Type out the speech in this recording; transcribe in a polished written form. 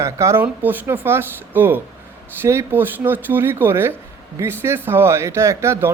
কারণ প্রশ্ন ফাঁস ও সেই প্রশ্ন চুরি করে বিসিএস হওয়া এটা একটা।